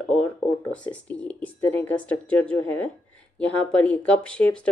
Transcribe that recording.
और ओटोसिस्ट, ये इस तरह का स्ट्रक्चर जो है, यहाँ पर ये कप शेप।